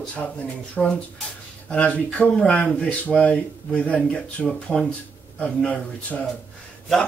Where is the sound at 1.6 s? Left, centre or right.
Left.